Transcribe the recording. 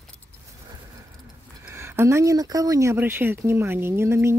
Она ни на кого не обращает внимания, ни на меня.